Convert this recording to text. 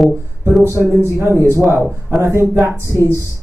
But also Lindsay Honey as well. And I think that's his.